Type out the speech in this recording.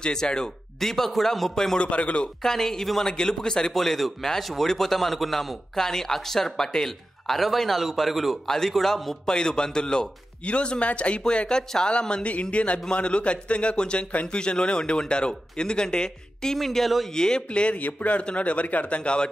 చేశాడు. దీపక్ కూడా 33 పరుగులు. కానీ ఇవి మన గెలుపుకి సరిపోలేదు. మ్యాచ్ ఓడిపోతాం అనుకున్నాము. కానీ అక్షర్ పటేల్ 64 పరుగులు, అది కూడా 35 బంతుల్లో. ఈరోజు మ్యాచ్ అయిపోయాక చాలా మంది ఇండియన్ అభిమానులు ఖచ్చితంగా కొంచెం కన్ఫ్యూజన్లోనే ఉండి ఉంటారు. ఎందుకంటే టీమిండియాలో ఏ ప్లేయర్ ఎప్పుడు ఆడుతున్నాడో ఎవరికి అర్థం కావట్లేదు.